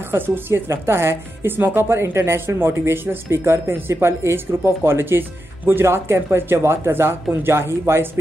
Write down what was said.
खसूसियत रखता है। इस मौका पर international motivational speaker, principal Ace Group of Colleges Gujrat campus Jawad Raza Kunjahi, vice।